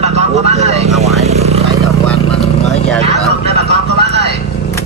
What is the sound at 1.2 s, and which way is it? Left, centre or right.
Vehicle, centre.